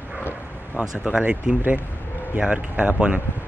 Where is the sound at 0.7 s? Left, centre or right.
Centre.